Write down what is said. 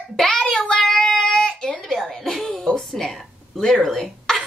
Baddie alert in the building. Oh snap, literally.